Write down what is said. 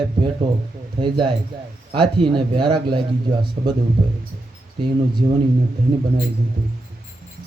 ભેટો થઈ જાય. આથી એને વૈરાગ લાગી ગયો આ શબ્દ ઉપર, તે એનું જીવન એને ધન્ય બનાવી દીધું.